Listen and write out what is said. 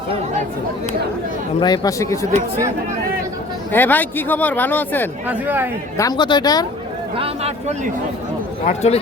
আমরা এই পাশে কিছু দেখছি। এ ভাই, কি খবর, ভালো আছেন? দাম কত এটার? দাম 48। 48।